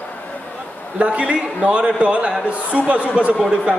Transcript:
Luckily, not at all. I had a super, super supportive family.